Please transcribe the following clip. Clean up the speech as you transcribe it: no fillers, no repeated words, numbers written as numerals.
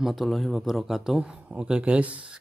Warahmatullahi wabarakatuh. Oke guys,